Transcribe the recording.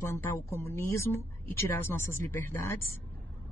Implantar o comunismo e tirar as nossas liberdades.